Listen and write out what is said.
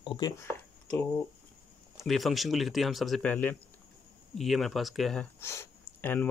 Okay, तो wave function को लिखते हैं हम सबसे पहले। ये हमारे पास क्या है, n।